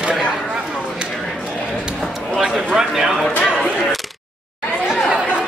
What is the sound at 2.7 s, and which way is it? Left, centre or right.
Speech, centre.